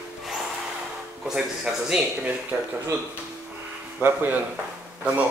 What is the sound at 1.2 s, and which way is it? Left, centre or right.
Speech, centre.